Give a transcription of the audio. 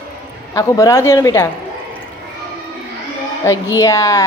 આખું ભરાવા દેવાનું બેટા. 11.